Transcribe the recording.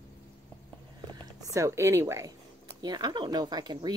So anyway, you know, I don't know if I can read.